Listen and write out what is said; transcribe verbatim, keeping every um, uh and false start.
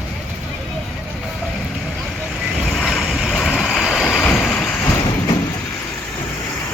(no speech)